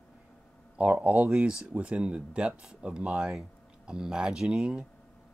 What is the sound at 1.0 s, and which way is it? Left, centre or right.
Speech, right.